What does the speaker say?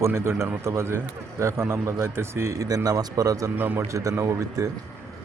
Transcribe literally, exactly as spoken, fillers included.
পৌনে দুইটার মতো বাজে। তো এখন আমরা যাইতেছি ঈদের নামাজ পড়ার জন্য মসজিদে নববীতে।